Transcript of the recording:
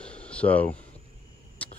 So.